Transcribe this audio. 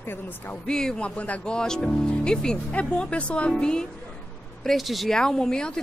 Tendo música ao vivo, uma banda gospel. Enfim, é bom a pessoa vir prestigiar o momento.